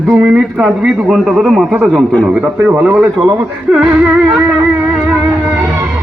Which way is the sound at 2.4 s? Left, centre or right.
Centre.